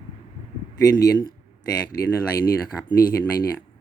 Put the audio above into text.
เป็นเหรียญแตกเหรียญอะไรนี่แหละครับ นี่เห็นไหมเนี่ย